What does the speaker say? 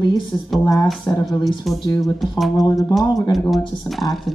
Release is the last set of release we'll do with the foam roll and the ball. We're going to go into some active.